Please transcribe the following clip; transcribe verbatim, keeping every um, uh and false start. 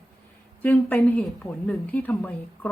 จึงเป็นเหตุผลหนึ่งที่ทำไม